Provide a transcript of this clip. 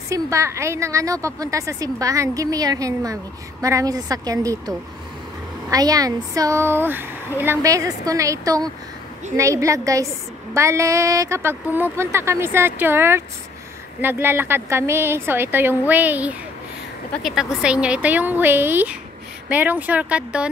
Simba ay ng ano, papunta sa simbahan. Give me your hand, Mommy. Maraming sasakyan dito. Ayan, so ilang beses ko na itong na-vlog, guys. Bale, kapag pumupunta kami sa church, naglalakad kami. So ito yung way. Ipakita ko sa inyo, ito yung way. Merong shortcut doon.